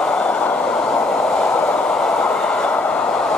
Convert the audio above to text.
(no speech)